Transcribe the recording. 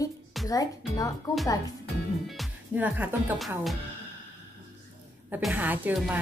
Grec nain compact. นี่แหละค่ะต้นกะเพรา เราไปหาเจอมา